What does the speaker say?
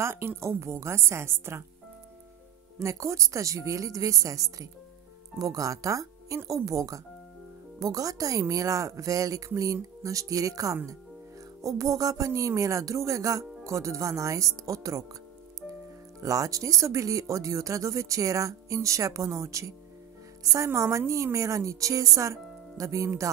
In uboga sestra. Nekoč sta živeli dve sestri, bogata in uboga. Bogata je imela velik mlin na štiri kamne, uboga pa ni imela drugega kot 12 otrok. Lačni so bili od jutra do večera in še ponoči, saj mama ni imela ničesar, da bi jim dala.